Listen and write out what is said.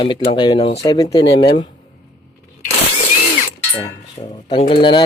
Gamit lang kayo ng 17 mm. Ayan. So, tanggal na natin.